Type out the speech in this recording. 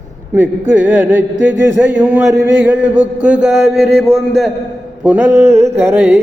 மிக்கு அனைத்து திசையும் அருவிகள் புக்கு காவிரி போந்த புனல் கரை.